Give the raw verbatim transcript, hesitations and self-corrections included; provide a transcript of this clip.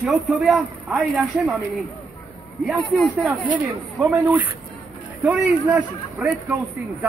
Otcovia, aj naše maminy. Ja si už teraz neviem spomenúť, ktorý z našich predkov s tým